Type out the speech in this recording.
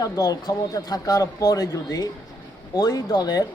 দল ক্ষমতা থাকার পরে যদি ওই দলের।